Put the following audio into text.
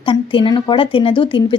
తను తినను కూడా తినదు. తినిపి.